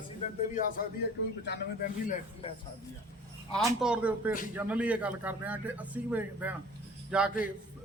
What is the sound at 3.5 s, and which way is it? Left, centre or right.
A man's voice, centre.